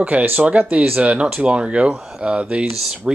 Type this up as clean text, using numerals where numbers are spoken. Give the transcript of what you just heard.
Okay, so I got these not too long ago. These